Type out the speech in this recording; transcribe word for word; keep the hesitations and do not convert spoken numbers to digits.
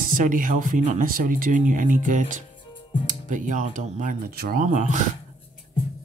Necessarily healthy, not necessarily doing you any good. But y'all don't mind the drama.